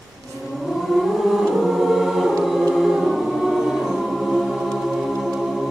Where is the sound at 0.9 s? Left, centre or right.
Centre.